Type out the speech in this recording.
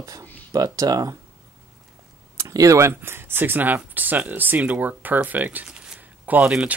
But either way, 6.5 seemed to work perfect. Quality material.